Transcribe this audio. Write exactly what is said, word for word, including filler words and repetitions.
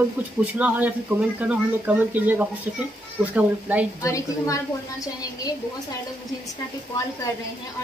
कुछ पूछना हो या फिर कमेंट करना हो, हमें कमेंट कीजिएगा, हो सके उसका हम रिप्लाई। और एक चीज़ हमारा बोलना चाहेंगे, बहुत सारे लोग मुझे इंस्टा पे कॉल कर रहे हैं और।